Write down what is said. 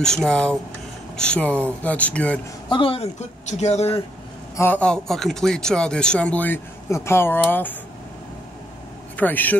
Now, so that's good. I'll go ahead and put together, I'll complete the assembly, the power off. I probably should.